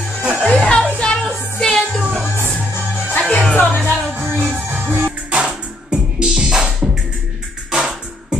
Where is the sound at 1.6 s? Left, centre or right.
Centre.